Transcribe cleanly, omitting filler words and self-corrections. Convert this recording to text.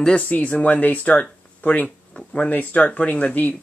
This season when they start putting the